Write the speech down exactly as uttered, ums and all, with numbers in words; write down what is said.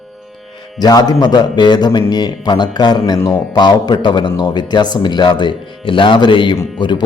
ജാതിമത ഭേദമന്യേ പണക്കാരനെന്നോ പാവപ്പെട്ടവനെന്നോ വ്യത്യാസമില്ലാതെ എല്ലാവരെയും ഒരുപോലെ.